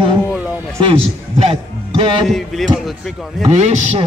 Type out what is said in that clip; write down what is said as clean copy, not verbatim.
Is that God gracious.